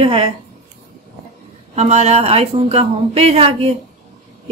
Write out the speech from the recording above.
है हमारा आईफोन का होम पेज आ गया।